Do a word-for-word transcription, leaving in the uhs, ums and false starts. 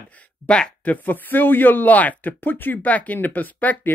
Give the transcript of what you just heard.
back, to fulfill your life, to put you back into perspective.